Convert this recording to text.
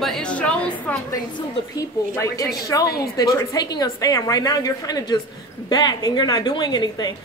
But it shows something to the people. Like, it shows that you're taking a stand. Right now, you're kind of just back and you're not doing anything.